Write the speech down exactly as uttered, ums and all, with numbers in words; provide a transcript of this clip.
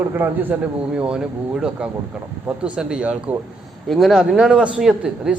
കൊടുക്കണം, അഞ്ച് സെൻറ്റ് ഭൂമി ഓന് വീട് വെക്കാൻ കൊടുക്കണം, പത്ത് സെൻറ്റ് ഇയാൾക്ക്. ഇങ്ങനെ അതിനാണ് വസിയ്യത്ത്. അത്.